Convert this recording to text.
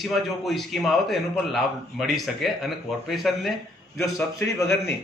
જો કોઈ સ્કીમ આવે તો એનો પણ લાભ મળી શકે અને કોર્પોરેશનને જો સબસિડી વગરની.